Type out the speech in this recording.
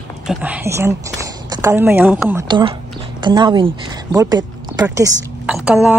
Tunah hian ka kal mai ang ka motor ka nauin ball pet practice an kal a.